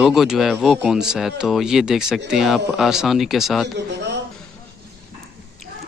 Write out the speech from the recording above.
लोगो जो है वो कौन सा है। तो ये देख सकते हैं आप आसानी के साथ।